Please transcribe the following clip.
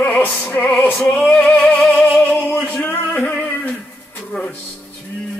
Я сказал ей: прости.